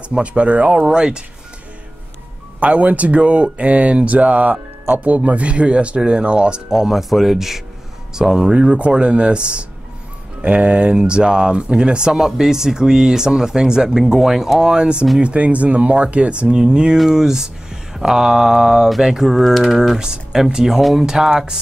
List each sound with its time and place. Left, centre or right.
0.1 s speech: right
0.8 s speech: centre
2.6 s speech: right
6.8 s speech: centre
8.7 s speech: right
12.1 s speech: centre
15.1 s speech: right
16.4 s speech: centre
19.3 s typing: centre
19.6 s speech: centre